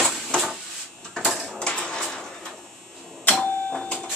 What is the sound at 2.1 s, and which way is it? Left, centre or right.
Printer, centre.